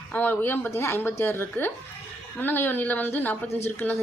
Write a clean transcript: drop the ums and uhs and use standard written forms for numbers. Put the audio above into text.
அவங்களோட உயரம் பார்த்தீங்கன்னா 56 இருக்குது. முன்னங்கையோட நீளம் வந்து 45 இருக்குன்னு.